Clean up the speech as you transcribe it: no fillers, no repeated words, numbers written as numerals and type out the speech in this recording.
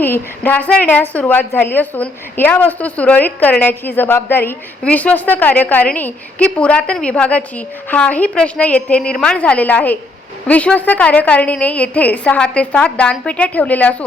ढासळण्यास सुरुवात झाली असून या वस्तू सुरळीत करण्याची जबाबदारी विश्वस्त कार्यकारिणी की पुरातन विभागाची, हाही प्रश्न येथे निर्माण झालेला आहे. विश्वस्त कार्यकारिणीने येथे 6 ते 7 दानपेट्या ठेवलेल्या असून.